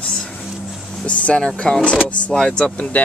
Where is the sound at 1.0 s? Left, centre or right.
Left.